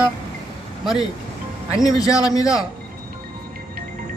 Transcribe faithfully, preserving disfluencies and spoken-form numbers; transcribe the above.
మరి అన్ని విషయాల మీద.